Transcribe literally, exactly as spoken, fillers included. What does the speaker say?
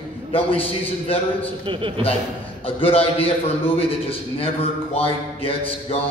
Don't we seasoned veterans? That a good idea for a movie that just never quite gets going.